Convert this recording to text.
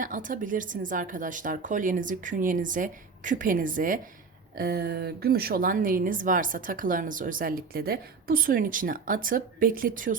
Atabilirsiniz arkadaşlar. Kolyenizi, künyenizi, küpenizi, gümüş olan neyiniz varsa takılarınızı özellikle de bu suyun içine atıp bekletiyorsunuz.